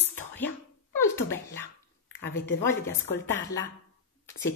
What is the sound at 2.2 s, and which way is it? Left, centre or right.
Speech, left.